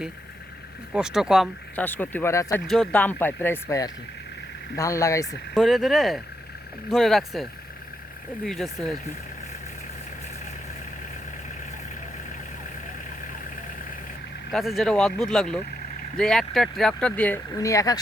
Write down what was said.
কষ্ট কম চাষ করতে পারে, আর দাম পায়, প্রাইস পায় আর কি। ধান লাগাইছে, ধরে ধরে ধরে রাখছে, এই বীজ হচ্ছে আর কি। কাছে যেটা অদ্ভুত লাগলো যে একটা ট্রাক্টর দিয়ে উনি এক এক।